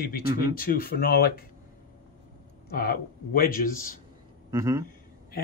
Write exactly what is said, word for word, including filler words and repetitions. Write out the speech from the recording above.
Between two phenolic uh, wedges. Mm-hmm.